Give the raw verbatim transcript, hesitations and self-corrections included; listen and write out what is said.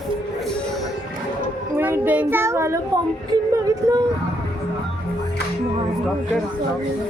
मी dengue वालं pumpkin बघितलं.